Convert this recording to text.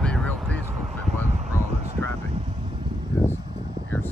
Be real peaceful if it wasn't for all this traffic. Because you're